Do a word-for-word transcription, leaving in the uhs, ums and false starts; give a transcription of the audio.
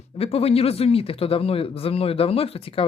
Ви повинні розуміти, хто давно за мною давно, хто цікавий.